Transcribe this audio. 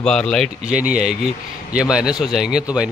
बाहर लाइट ये नहीं आएगी, ये माइनस हो जाएंगे। तो भाई।